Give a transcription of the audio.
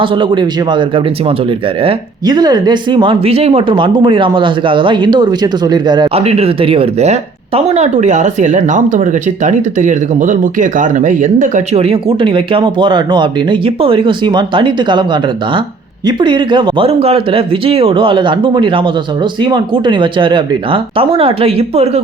சொல்லக்கூடிய விஷயமாக இருக்கு அப்படின்னு சீமான் சொல்லியிருக்காரு. இதுல இருந்தே சீமான் விஜய் மற்றும் அன்புமணி ராமதாஸுக்காக தான் இந்த ஒரு விஷயத்தை சொல்லியிருக்காரு அப்படின்றது தெரிய வருது. தமிழ்நாட்டுடைய அரசியல்ல நாம் தமிழர் கட்சி தனித்து தெரியறதுக்கு முதல் முக்கிய காரணமே எந்த கட்சியோடையும் கூட்டணி வைக்காம போராடணும் அப்படின்னு இப்ப வரைக்கும் சீமான் தனித்து களம் காண்றது தான். இப்படி இருக்க வரும் காலத்துல விஜயோடோ அல்லது அன்புமணி ராமதாஸோட சீமான் கூட்டணி வச்சாரு அப்படின்னா தமிழ்நாட்டுல இப்ப இருக்க